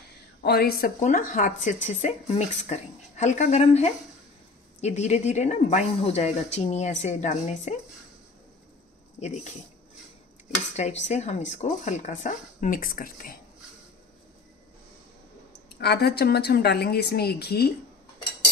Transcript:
और इस सबको ना हाथ से अच्छे से मिक्स करेंगे। हल्का गर्म है ये, धीरे धीरे ना बाइंड हो जाएगा चीनी ऐसे डालने से। ये देखिए, इस टाइप से हम इसको हल्का सा मिक्स करते हैं। आधा चम्मच हम डालेंगे इसमें ये घी।